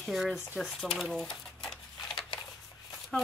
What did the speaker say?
Here is just a little, oh,